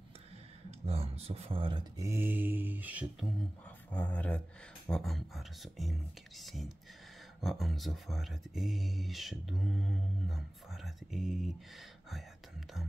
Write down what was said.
Lam zufarad ey şıdum hafarad va am arzu im girsin. Va am zufarad ey şıdum namfarad ey hayatımdan.